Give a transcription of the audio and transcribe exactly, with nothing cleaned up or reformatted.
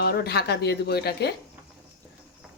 আবারও ঢাকা দিয়ে দেবো এটাকে।